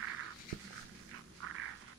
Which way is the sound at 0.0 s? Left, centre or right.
Right.